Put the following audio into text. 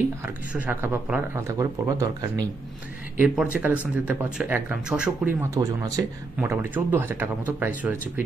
আর কিছু শাখা বা পলার আলাদা করে পড়বার দরকার নেই। এরপর যে কালেকশন দেখতে পাচ্ছ 1 গ্রাম 620-র মতো ওজন আছে, মোটামুটি 14,000 টাকার মতো প্রাইস রয়েছে।